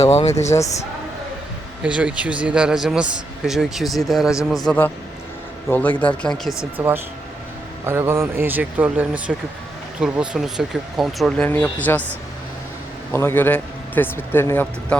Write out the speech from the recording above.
Devam edeceğiz. Peugeot 207 aracımız. Peugeot 207 aracımızda da yolda giderken kesinti var. Arabanın enjektörlerini söküp, turbosunu söküp kontrollerini yapacağız. Ona göre tespitlerini yaptıktan